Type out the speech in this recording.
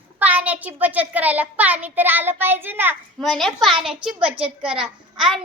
पाण्याची बचत करायला पाणी तर आलं पाहिजे ना. म्हणे पाण्याची बचत करा. आणि.